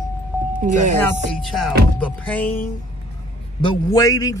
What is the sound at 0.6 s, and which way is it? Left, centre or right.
Speech, right.